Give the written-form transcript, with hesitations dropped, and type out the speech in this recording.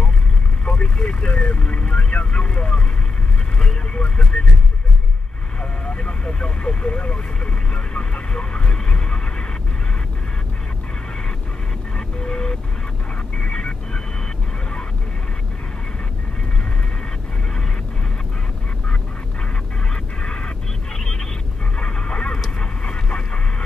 Comme ici, c'est Yazoo SPD, alimentation corporelle, alors je fais une alimentation.